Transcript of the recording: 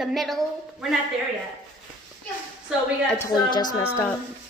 The middle. We're not there yet. So we got I totally just messed up.